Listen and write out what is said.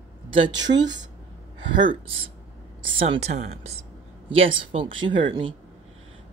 The truth hurts sometimes. Yes, folks, you heard me.